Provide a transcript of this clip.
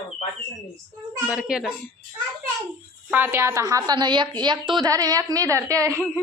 बरं केलं. पाहते आता हातानं, एक एक तू धर, एक मी धरते.